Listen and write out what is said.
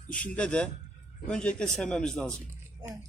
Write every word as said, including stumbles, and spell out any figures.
İşinde de öncelikle sevmemiz lazım. Evet.